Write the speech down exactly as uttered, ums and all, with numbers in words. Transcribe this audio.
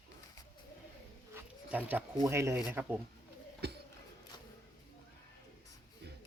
อาจารย์จับคู่ให้เลยนะครับผม